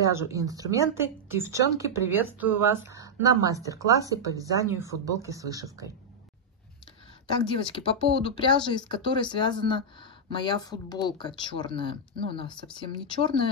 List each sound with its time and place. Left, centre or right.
0.0 s speech: centre
7.2 s speech: left